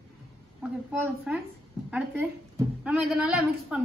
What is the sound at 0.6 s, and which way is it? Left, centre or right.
A woman's voice, centre.